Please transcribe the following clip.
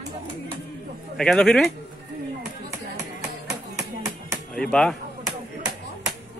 ¿Está quedando firme? Ahí va.